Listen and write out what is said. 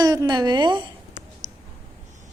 చదువుతున్నావే?